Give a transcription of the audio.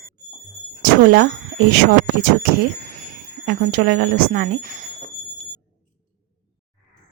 ছোলা, এই সব কিছু খেয়ে এখন চলে গেল স্নানে।